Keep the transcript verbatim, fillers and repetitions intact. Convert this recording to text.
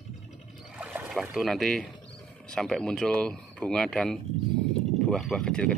Setelah itu nanti sampai muncul bunga dan buah-buah kecil-kecil.